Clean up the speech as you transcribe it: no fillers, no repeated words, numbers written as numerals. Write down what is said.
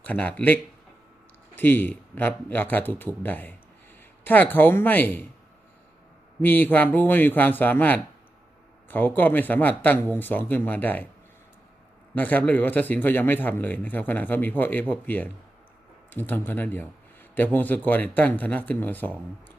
ขนาดเล็ก ที่รับราคาถูกๆได้ ถ้าเขาไม่มีความรู้ไม่มีความสามารถ เขาก็ไม่สามารถตั้งวงสองขึ้นมาได้ นะครับระเบียบวาทศิลป์เขายังไม่ทำเลยนะครับขณะเขามีพ่อเอพ่อเปีย ยังทำคณะเดียว แต่พงศกรเนี่ยตั้งคณะขึ้นมาสอง